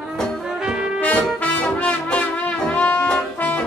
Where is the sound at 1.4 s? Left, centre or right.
Centre.